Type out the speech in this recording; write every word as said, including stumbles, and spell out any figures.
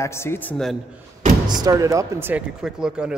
Back seats, and then start it up and take a quick look under.